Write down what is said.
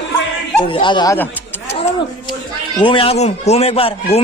आजा आजा, घूम यहाँ, घूम घूम एक बार घूम।